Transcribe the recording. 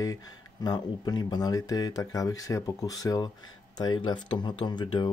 Na úplný banality, tak já bych se je pokusil tadyhle v tomhletom videu.